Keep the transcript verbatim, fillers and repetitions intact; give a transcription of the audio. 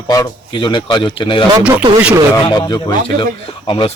পার কি জন্য কাজ হচ্ছে না? এর আগে মাপজোক তো হয়েছিল। হ্যাঁ, মাপজোক হয়েছিল। আমরা।